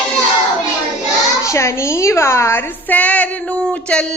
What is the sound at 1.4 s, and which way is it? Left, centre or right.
A woman's voice, left.